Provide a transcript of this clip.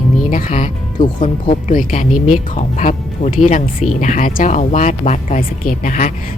นี้นะคะ ถูกค้นพบโดยการนิมิตของพระโพธิรังสีนะคะ เจ้าอาวาสวัดดอยสะเก็ดนะคะ